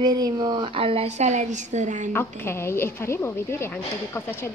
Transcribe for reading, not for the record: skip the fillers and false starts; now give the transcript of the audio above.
Arriveremo alla sala ristorante. Ok, e faremo vedere anche che cosa c'è.